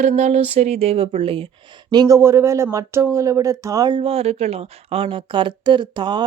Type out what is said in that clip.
இருந்தாலும் சரி தேவ பிள்ளையே, நீங்க ஒருவேளை மற்றவங்களை விட தாழ்வா இருக்கலாம். ஆனா கர்த்தர்.